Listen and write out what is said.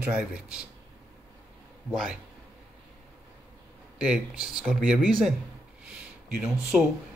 Drive it? Why? There's got to be a reason, you know. So.